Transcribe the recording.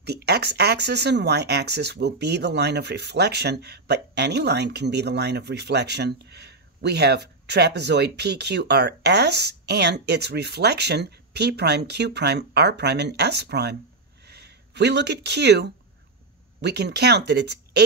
The x-axis and y-axis will be the line of reflection, but any line can be the line of reflection. We have trapezoid PQRS and its reflection P prime, Q prime, R prime, and S prime. If we look at Q, we can count that it's